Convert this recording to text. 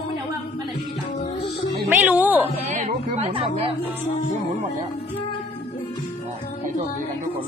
ไม่รู้ ไม่รู้คือหมุนหมดแล้วคือหมุนหมดแล้ว ให้โชคดีกันทุกคน